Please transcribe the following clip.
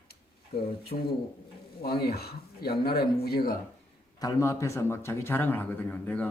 그 중국 왕이 양나라의 무제가 달마 앞에서 막 자기 자랑을 하거든요. 내가.